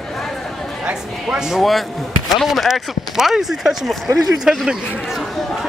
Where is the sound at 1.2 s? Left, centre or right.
Centre.